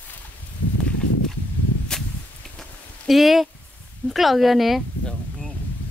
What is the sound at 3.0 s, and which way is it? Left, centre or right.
Speech, centre.